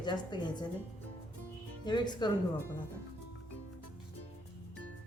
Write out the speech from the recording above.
जास्त घ्यायचं नाही. हे मिक्स करून घेऊ आपण आता.